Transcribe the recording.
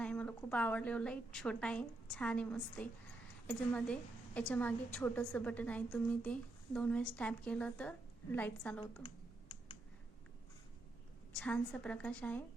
आहे, मला खूप आवडले. लाईट छोटा आहे, छान आहे, मस्त आहे. याच्या मागे छोटंसं बटन आहे, तुम्ही ते दोन वेळेस टॅप केलं तर लाईट चालवतो. छानसा प्रकाश आहे.